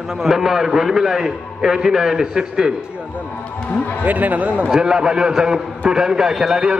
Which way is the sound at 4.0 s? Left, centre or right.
Right.